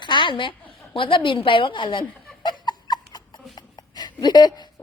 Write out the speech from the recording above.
คาไหม หัวตะบินไปว่ากันนั่น